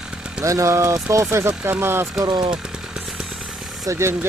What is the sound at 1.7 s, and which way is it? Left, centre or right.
Speech, right.